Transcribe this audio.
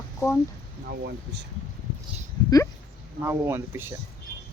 Account. ನಾವು ಒಂದು ಪಿಶ. ಹ್ಮ್? ನಾವು ಒಂದು ಪಿಶ.